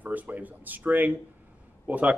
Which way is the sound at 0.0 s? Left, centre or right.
Right.